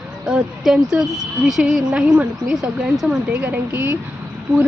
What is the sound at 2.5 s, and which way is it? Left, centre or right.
Speech, centre.